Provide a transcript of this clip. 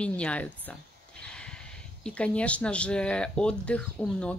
Меняются. И, конечно же, отдых у многих.